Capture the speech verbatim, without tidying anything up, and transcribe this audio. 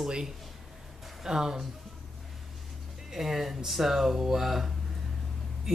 Um, and so, uh,